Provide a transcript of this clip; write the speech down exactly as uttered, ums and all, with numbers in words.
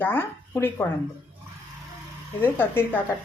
புளிக்குழம்பு. இது கத்திரிக்காய் கட்.